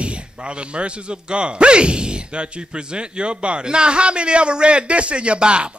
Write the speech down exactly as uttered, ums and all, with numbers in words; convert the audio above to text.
By the mercies of God. Read. That ye present your body. Now, how many ever read this in your Bible?